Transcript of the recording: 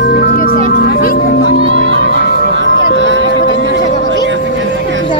Que us sembla? Sí? I les mascotes cap aquí.